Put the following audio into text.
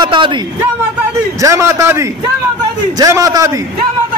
माता दी, जय माता दी, जय माता दी, जय माता दी, जय माता दी। जय माता।